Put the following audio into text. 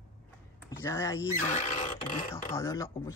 Mirad ahí el zafadola cómo.